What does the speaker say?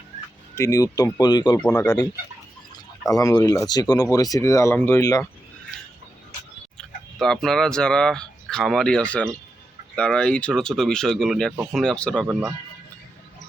তিনি উত্তম পরিকল্পনাকারী। আলহামদুলিল্লাহ, যে কোনো পরিস্থিতিতে আলহামদুলিল্লাহ। তো আপনারা যারা খামারি আছেন, তারা এই ছোটো ছোটো বিষয়গুলো নিয়ে কখনোই আপসেট হবেন না।